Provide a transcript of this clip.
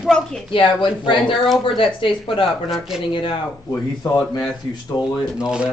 Broke it. Yeah, when friends are over, that stays put up. We're not getting it out. Well, he thought Matthew stole it and all that.